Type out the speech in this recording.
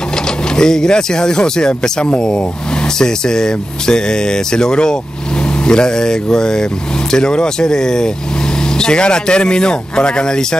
Gracias a Dios, o sea, empezamos, se logró hacer llegar a término para canalizar.